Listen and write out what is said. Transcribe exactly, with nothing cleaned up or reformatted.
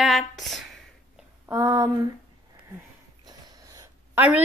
That. Um, I really.